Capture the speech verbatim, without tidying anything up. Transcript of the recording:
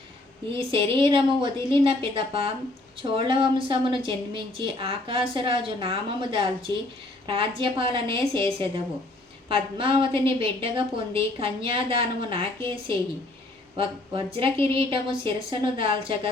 ఈ శరీరము వదిలిన పిదప చోళవంశమున జన్మించి ఆకాశరాజు నామము దాల్చి రాజ్యపాలనే చేసెదవు. పద్మావతిని బిడ్డగా పొంది కన్యాదానము నాకే చేయి. వజ్రకిరీటము శిరసను దాల్చగా.